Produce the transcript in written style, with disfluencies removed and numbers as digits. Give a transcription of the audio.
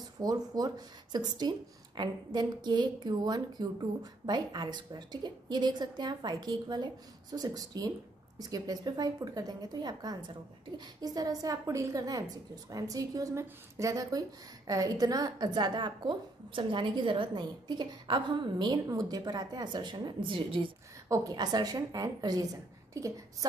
4 4 16 and then K Q1 Q2 by R square, ठीक है। ये देख सकते हैं आप 5 के इक्वल है, सो 16 इसके प्लेस पे 5 पुट कर देंगे तो ये आपका आंसर हो गया, ठीक है। इस तरह से आपको डील करना है एमसीक्यूज को। एमसीक्यूज में ज़्यादा कोई इतना ज़्यादा आपको समझाने की ज़रूरत नहीं है, ठीक है। अब हम मेन मुद्दे पर आते हैं, assertion and reason. Okay, assertion and reason, ठीक है।